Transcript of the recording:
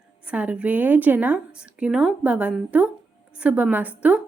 Survey జన సుఖినో భవంతు. శుభమస్తు.